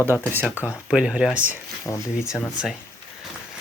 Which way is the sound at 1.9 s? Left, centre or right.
Left.